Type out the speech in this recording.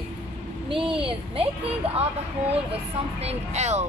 Means making up a whole with something else.